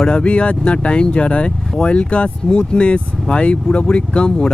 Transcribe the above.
और अभी आज इतना टाइम जा रहा है, ऑयल का स्मूथनेस भाई पूरा पूरी कम हो रहा।